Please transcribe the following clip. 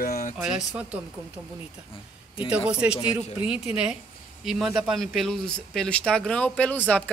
Olha as Phantom como tão bonitas. Então vocês tiram o print, né? E manda pra mim pelo Instagram ou pelo Zap.